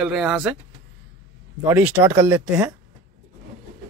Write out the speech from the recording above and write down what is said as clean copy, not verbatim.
चल रहे हैं यहाँ से, गाड़ी स्टार्ट कर लेते हैं।